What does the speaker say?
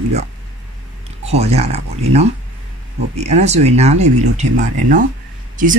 ပြီးတော့ခေါ်ကြတာပေါ့လေနော်။ဟုတ်ပြီ၊အဲ့ဒါဆိုရင်နားလည်ပြီလို့ထင်ပါတယ်နော်။ ကျေးဇူး။